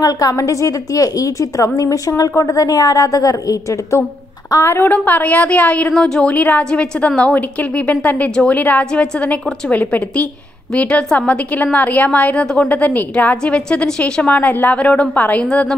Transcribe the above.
Comment ചെയ്തെത്തിയ ഈ ചിത്രം നിമിഷങ്ങൾ കൊണ്ട് തന്നെ ആരാധകർ ഏറ്റെടുത്തു. ആരോടും പറയാതെയായിരുന്നു ജോലി രാജിവെച്ചതെന്ന് ഒരിക്കൽ വിപിൻ തന്റെ ജോലി രാജിവെച്ചതിനെക്കുറിച്ച് വെളിപ്പെടുത്തി. വീട്ടിൽ സമ്മതിക്കില്ലെന്ന് അറിയാമായിരുന്നതുകൊണ്ട് തന്നെ രാജിവെച്ചതിന് ശേഷമാണ് എല്ലാവരോടും പറയുന്നതെന്നും.